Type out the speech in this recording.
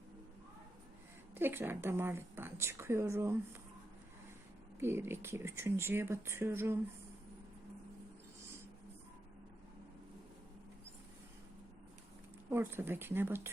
Tekrar damarlıktan çıkıyorum. 1 2 üçüncüye batıyorum. Ortadakine batıyorum.